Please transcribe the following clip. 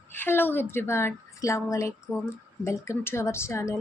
Hello everyone, അസ്സലാമു അലൈക്കും. Welcome to our channel.